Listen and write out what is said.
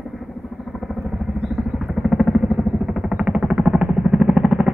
(no speech)